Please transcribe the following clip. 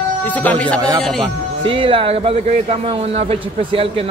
¿Y su camisa, Johnny? Sí, la que pasa es que hoy estamos en una fecha especial que no.